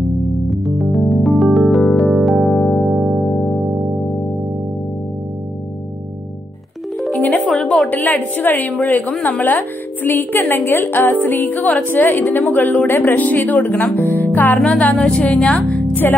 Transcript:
ഇങ്ങനെ full bottle അടിച്ചു കഴിയുമ്പോഴേക്കും നമ്മൾ സ്ലീക്ക് ഉണ്ടെങ്കിൽ സ്ലീക്ക് കുറച്ച് ഇതിന്റെ മുകളിലൂടെ ബ്രഷ് ചെയ്ത് കൊടുക്കണം. കാരണം എന്താന്ന് വെച്ച് കഴിഞ്ഞാൽ ചില